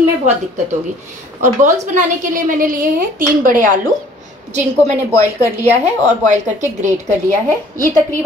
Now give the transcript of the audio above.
में बहुत दिक्कत होगी। और बॉल्स बनाने के लिए मैंने लिए हैं 3 बड़े आलू, जिनको मैंने बॉईल कर लिया है और बॉईल करके ग्रेट कर लिया है। ये